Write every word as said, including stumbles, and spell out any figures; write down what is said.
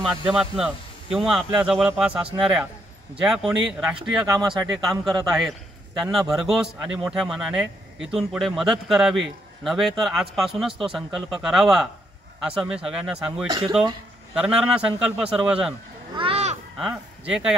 माध्यमातनं किंवा आपल्या जवळपास असणाऱ्या ज्या कोणी राष्ट्रीय कामासाठी काम करत आहेत त्यांना भरघोस आणि मोठ्या मनाने इथून पुढे मदत करावी, नव्हे तर आजपासूनच तो संकल्प करावा असं मी सगळ्यांना सांगू इच्छितो. करणार ना संकल्प सर्वजण? हां, जे काही.